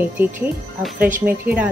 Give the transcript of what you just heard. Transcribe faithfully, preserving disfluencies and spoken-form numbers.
मेथी की। आप फ्रेश मेथी डाल।